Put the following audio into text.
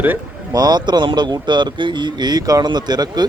മാത്രം നമ്മുടെ കൂട്ടുകാർക്ക് ഈ കാണുന്ന തിരക്ക്.